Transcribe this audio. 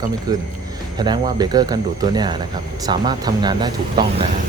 ก็ไม่ขึ้น แสดงว่าเบรกเกอร์กันดูดตัวเนี้ยนะครับสามารถทำงานได้ถูกต้องนะฮะ